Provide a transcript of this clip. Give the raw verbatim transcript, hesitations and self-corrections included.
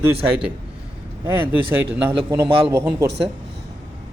দুই সাইডে, হ্যাঁ দুই সাইডে, না হলে কোনো মাল বহন করছে।